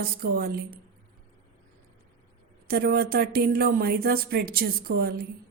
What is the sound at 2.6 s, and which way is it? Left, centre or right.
Speech, right.